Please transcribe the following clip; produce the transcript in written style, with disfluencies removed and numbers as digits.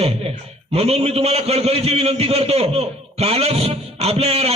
म्हणून मी तुम्हाला कळकळीची विनंती करतो, कालच आपल्या.